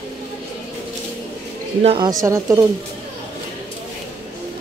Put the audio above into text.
Na, asa na to ron?